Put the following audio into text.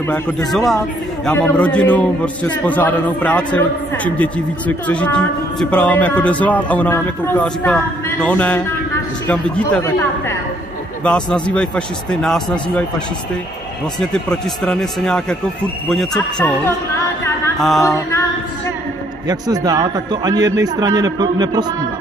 Jako dezolát, já mám rodinu, prostě spořádanou práci, učím děti výcvik přežití, připadám jako dezolát a ona na mě koukala a říkala, no ne, říkám, vidíte, tak vás nazývají fašisty, nás nazývají fašisty, vlastně ty protistrany se nějak jako furt o něco přou a jak se zdá, tak to ani jedné straně neprospívá.